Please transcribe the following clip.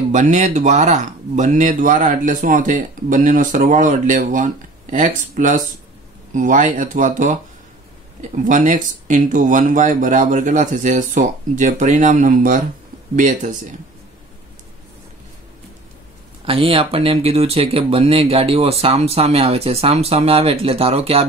બંને દ્વારા એટલે શું આવશે? બંનેનો સરવાળો એટલે 1 x plus Y અથવા તો 1 x into 1 Y બરાબર કેટલા થશે? 100, જે પરિણામ નંબર 2 થશે. અહીં આપણને એમ કીધું છે કે બંને ગાડીઓ સામસામે આવે છે. સામસામે આવે એટલે ધારો કે આ